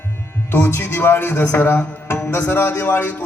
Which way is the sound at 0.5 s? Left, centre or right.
Left.